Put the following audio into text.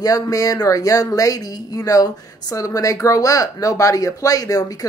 Young man or a young lady, you know, so that when they grow up, nobody will play them because